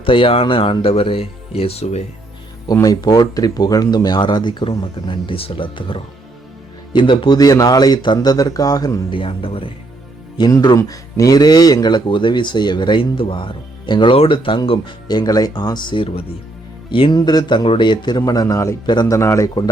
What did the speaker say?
வார்த்தையான ஆண்டவரே இயேசுவே, உம்மை போற்றி புகழ்ந்து உம்மை ஆராதிக்கிறோம், உமக்கு நன்றி செலுத்துகிறோம். இந்த புதிய நாளை தந்ததற்காக நன்றி ஆண்டவரே. இன்றும் நீரே எங்களுக்கு உதவி செய்ய விரைந்து வாரும், எங்களோடு தங்கும், எங்களை ஆசீர்வதியும். இன்று தங்களுடைய திருமண நாளை, பிறந்த நாளை கொண்டாட.